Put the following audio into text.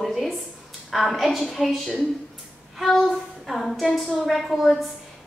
It is, education, health, dental records,